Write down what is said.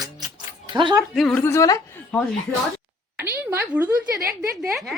সর, সর, তুই ভুড়ি তুলছে বলে। আরে মা ভুড়ি তুলছে, দেখ দেখ দেখ।